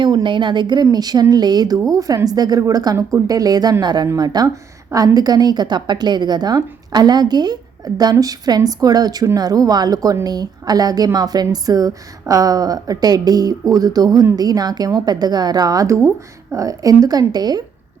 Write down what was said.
ఉన్నాయి. నా దగ్గర మిషన్ లేదు, ఫ్రెండ్స్ దగ్గర కూడా కనుక్కుంటే లేదన్నారనమాట. అందుకనే ఇక తప్పట్లేదు కదా. అలాగే ధనుష్ ఫ్రెండ్స్ కూడా వచ్చున్నారు, వాళ్ళు కొన్ని. అలాగే మా ఫ్రెండ్స్ టెడ్డీ ఊదుతూ ఉంది. నాకేమో పెద్దగా రాదు, ఎందుకంటే.